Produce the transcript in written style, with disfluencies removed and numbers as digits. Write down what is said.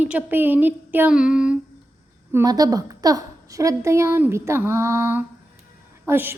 जपे नित्यं मदभक्तः श्रद्धयान्वितः.